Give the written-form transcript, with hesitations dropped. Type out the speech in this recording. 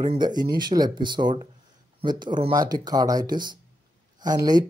During the initial episode with rheumatic carditis and late.